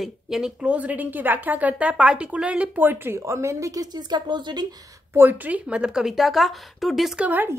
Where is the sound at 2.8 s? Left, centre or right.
Right.